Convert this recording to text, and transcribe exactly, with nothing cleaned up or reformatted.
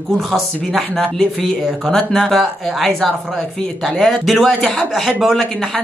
يكون خاص بينا إحنا في قناتنا. فعايز اعرف رأيك في التعليقات. دلوقتي حاب أحب أقول لك ان حان.